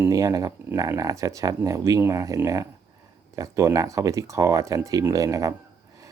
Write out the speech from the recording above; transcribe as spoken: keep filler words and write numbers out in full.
นี้นะครับหนาๆชัดๆเนี่ยวิ่งมาเห็นไหมฮะ จากตัวหนะเข้าไปที่คออาจารย์ทิมเลยนะครับ